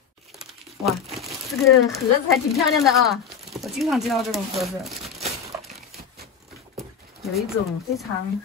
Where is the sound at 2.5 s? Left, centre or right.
Centre.